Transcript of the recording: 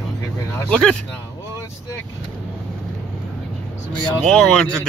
Look at now. Whoa, it's stick. Some more ones.